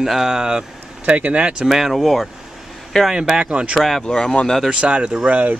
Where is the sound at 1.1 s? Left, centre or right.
Right.